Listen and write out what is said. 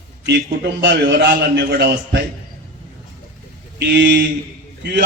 ఈ కుటుంబ వివరాలన్నీ కూడా వస్తాయి. ఈ